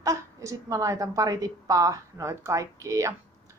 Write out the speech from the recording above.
Ja sitten mä laitan pari tippaa noit kaikkiin ja